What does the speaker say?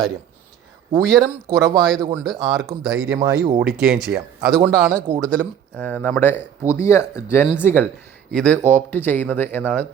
കാര്യം. ഉയരം കുറവായതുകൊണ്ട് ആർക്കും ധൈര്യമായി ഓടിക്കുകയും ചെയ്യാം. അതുകൊണ്ടാണ് കൂടുതലും നമ്മുടെ പുതിയ ജെൻസികൾ ഇത് ഓപ്റ്റ് ചെയ്യുന്നത് എന്നാണ്.